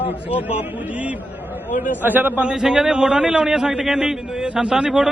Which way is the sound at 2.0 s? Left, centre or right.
Right.